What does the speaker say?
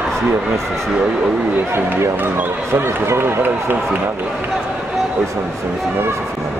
Sí, Ernesto, sí, hoy es un día muy malo. Es que ¿sabes lo que pasa? Que son finales. Hoy son semifinales y finales.